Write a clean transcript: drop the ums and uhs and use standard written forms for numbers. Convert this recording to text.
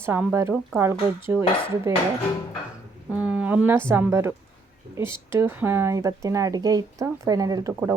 ಸಾಂಬಾರು, ಕಾಳುಗೊಜ್ಜು, ಹೆಸರುಬೇಳೆ, ಅನ್ನ ಸಾಂಬಾರು, ಇಷ್ಟು ಇವತ್ತಿನ ಅಡುಗೆ ಇತ್ತು. ಫೈನಲ್ ಎಲ್ಲರೂ ಕೂಡ.